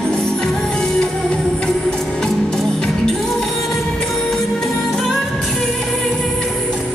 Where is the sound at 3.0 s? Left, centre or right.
Centre.